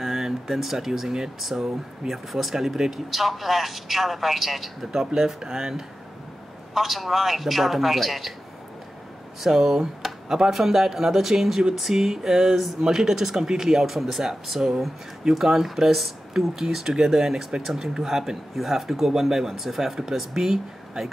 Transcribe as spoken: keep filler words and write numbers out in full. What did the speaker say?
And then start using it. So we have to first calibrate top left calibrated, the top left and bottom right the bottom calibrated. Right. So apart from that, another change you would see is multi-touch is completely out from this app. So you can't press two keys together and expect something to happen. You have to go one by one. So if I have to press B, I